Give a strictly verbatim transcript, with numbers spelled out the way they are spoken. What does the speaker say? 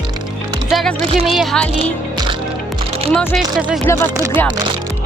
Zaraz będziemy jechali i może jeszcze coś dla was dogramy.